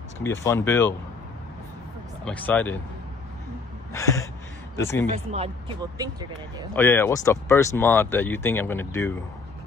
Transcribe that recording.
It's gonna be a fun build. I'm excited. This is gonna be first mod people think you're gonna do. Oh yeah, what's the first mod that you think I'm gonna do?